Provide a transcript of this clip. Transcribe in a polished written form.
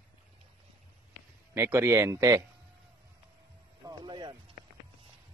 May kuryente. Gulayan.